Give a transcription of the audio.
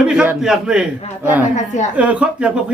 มีคำเตือนเลย เตือนเลยค่ะเสี่ย เออ คำเตือนพวก